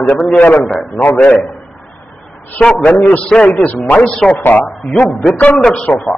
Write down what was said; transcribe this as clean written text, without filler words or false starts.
జపం చేయాలంటే no way. So when you say it is my sofa, you become that sofa.